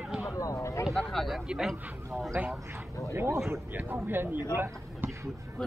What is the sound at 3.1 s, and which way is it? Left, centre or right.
Speech, right.